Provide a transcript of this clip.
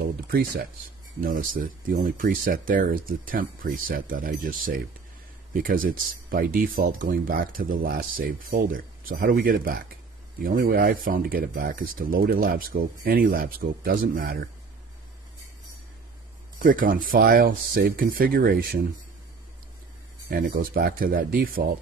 Load the presets. Notice that the only preset there is the temp preset that I just saved, because it's by default going back to the last saved folder. So how do we get it back? The only way I've found to get it back is to load a LabScope, any LabScope, doesn't matter. Click on File, Save Configuration, and it goes back to that default.